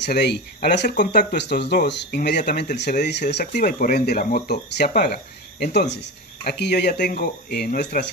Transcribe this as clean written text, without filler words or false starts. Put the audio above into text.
CDI. Al hacer contacto estos dos, inmediatamente el CDI se desactiva y por ende la moto se apaga. Entonces, aquí yo ya tengo nuestra